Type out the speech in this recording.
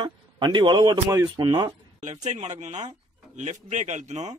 வண்டி உழவு ஓட்டும் போது யூஸ் பண்ணணும். Left side மடக்கணும்னா left break அழுத்தணும்.